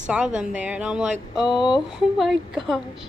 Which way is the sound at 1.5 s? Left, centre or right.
Centre.